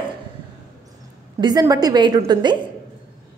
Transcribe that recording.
Design బట్టి wait ఉంటుంది.